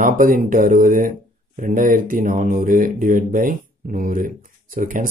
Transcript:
40 into 60 2400 divide by 100. So cancel.